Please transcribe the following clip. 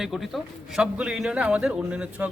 গঠিত। সবগুলো ইউনিয়নে আমাদের উন্নয়নের ছোঁয়া।